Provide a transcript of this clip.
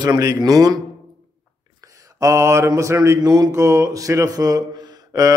League नून। और मुस्लिम league नून को सिर्फ।